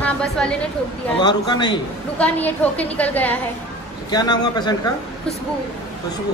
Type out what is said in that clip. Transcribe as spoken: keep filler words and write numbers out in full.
हाँ, बस वाले ने ठोक दिया है। वहाँ रुका नहीं? रुका नहीं है, ठोक के निकल गया है। क्या नाम हुआ पेशेंट का? खुशबू। खुशबू।